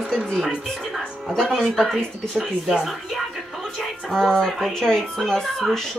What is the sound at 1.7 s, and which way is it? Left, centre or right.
Speech, centre.